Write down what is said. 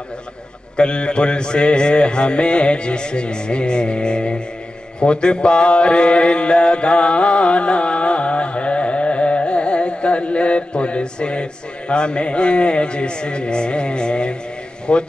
कल पुल से हमें जिसने खुद पार लगाना है, कल पुल से हमें जिसने खुद।